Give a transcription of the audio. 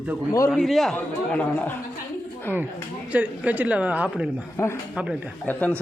மோர் குடிக்கிறியா? வேணாம் வேணாம். ம் சரி, வச்சிடல. ஆஃப் பண்ணிடுமா? ஆஃப் பண்ணிட்டேன். எத்தனை?